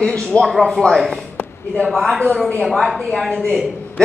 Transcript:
Is water of life. இது ஆண்டவருடைய வார்த்தையானது.